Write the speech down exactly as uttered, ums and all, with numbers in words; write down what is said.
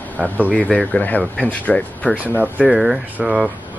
I believe they're gonna have a pinstripe person out there, so.